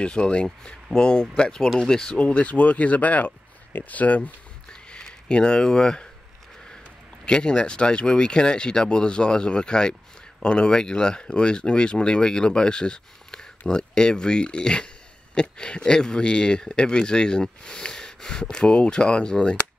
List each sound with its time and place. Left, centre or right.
0.0 s speech: left
2.1 s speech: left
4.8 s speech: left
7.2 s speech: left